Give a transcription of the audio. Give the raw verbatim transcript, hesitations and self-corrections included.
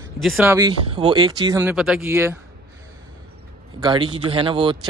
जिस तरह अभी वो एक चीज़ हमने पता की है, गाड़ी की जो है ना वो।